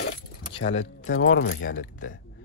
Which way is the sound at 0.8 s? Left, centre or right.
Left.